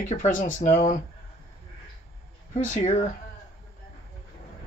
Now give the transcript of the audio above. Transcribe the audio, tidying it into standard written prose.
Make your presence known. Who's here?